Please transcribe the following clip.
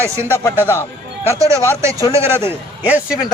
சிந்தப்பட்டதாம். கர்த்தருடைய வார்த்தை சொல்லுகிறது, இயேசுவின்.